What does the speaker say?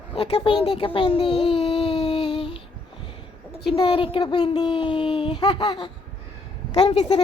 ఎక్కపోయింది, ఎక్కపోయింది చిన్నారి, ఎక్కడ పోయింది? కనిపిస్తలేదు.